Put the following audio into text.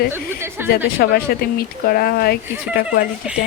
যাতে সবার সাথে মিট করা হয়, কিছুটা কোয়ালিটি টাইম।